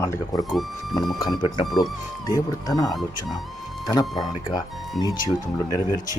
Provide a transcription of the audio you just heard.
ప్రణాళిక కొరకు మనము కనిపెట్టినప్పుడు దేవుడు తన ఆలోచన, తన ప్రణాళిక నీ జీవితంలో నెరవేర్చి.